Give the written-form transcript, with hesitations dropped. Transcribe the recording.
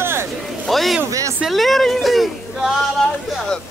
Olha, o velho acelera aí, velho. Caralho, cara.